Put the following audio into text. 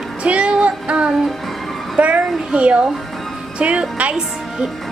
2 burn heal, 2 ice.